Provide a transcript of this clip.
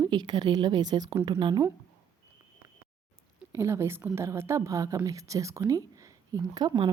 ఈ కర్రీలో వేసేసుకుంటున్నాను. ఇలా వేసుకున్న తర్వాత బాగా మిక్స్ చేసుకొని ఇంకా మనం.